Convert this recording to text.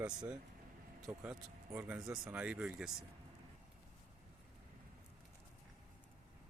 Burası Tokat Organize Sanayi Bölgesi.